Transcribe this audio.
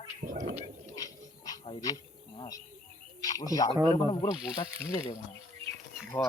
ভাই রে মাছ। ও জাল খুব খারাপ ব্যাপার। ফেলে ওখানে পুরো গোটা ছিঁড়ে দেবো না। ধর।